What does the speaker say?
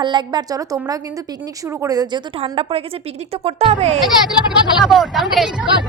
লাগবে। আর চলো তোমরাও কিন্তু পিকনিক শুরু করে দাও, যেহেতু ঠান্ডা পড়ে গেছে পিকনিক তো করতে হবে।